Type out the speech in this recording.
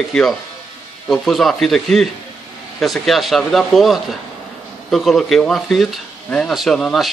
Aqui, ó. Eu pus uma fita aqui. Essa aqui é a chave da porta. Eu coloquei uma fita, né? Acionando a